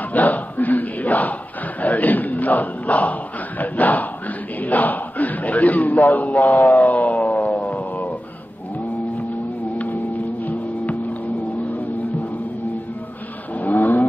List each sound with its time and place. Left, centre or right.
0.1 s speech: left
1.8 s a sound: left
9.8 s music: left
13.6 s vehicle: left